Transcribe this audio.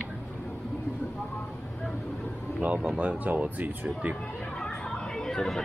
然后妈妈又叫我自己决定，真的很。